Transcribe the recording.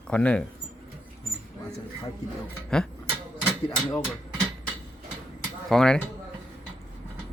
คอนเนอร์ ว่าจะภาษาอังกฤษออก ฮะ ภาษาอังกฤษอ่านไม่ออกเลย ของอะไรนะ?